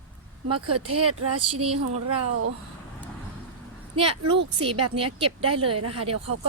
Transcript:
มะเขือเทศราชินีของเรา เนี่ยลูกสีแบบนี้เก็บได้เลยนะคะ เดี๋ยวเขาก็